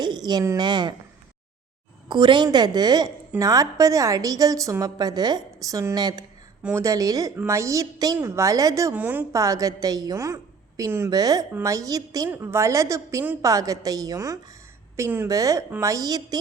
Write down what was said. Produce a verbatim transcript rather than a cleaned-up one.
என்ன? குறைந்தது நாற்பது அடிகள் சுமப்பது சுன்னத். முதலில் மய்யித்தின் வலது முன் பாகத்தையும், பின்பு மய்யித்தின் வலது பின் பாகத்தையும், பின்பு மய்யித்தின்.